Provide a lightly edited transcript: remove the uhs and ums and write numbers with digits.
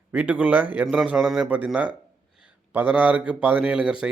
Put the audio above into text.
வீட்டுக்குள்ளே என்ட்ரன்ஸ் ஆனே பார்த்தீங்கன்னா 16க்கு 17ங்கிற.